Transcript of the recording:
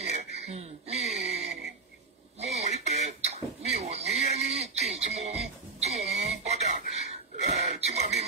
Yẹn mi mo mọ̀ pé mi ò ní anything tí mo ń bother tí mo mi.